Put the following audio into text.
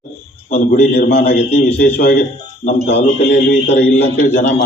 ಒಂದು ಗುಡಿ ನಿರ್ಮಾಣ ಆಗೈತಿ. ವಿಶೇಷವಾಗಿ ನಮ್ಮ ತಾಲೂಕಲ್ಲಿ ಎಲ್ಲೂ ಈ ಥರ ಇಲ್ಲ ಅಂತೇಳಿ ಜನ.